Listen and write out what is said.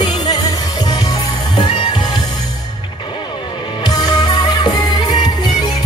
Tine.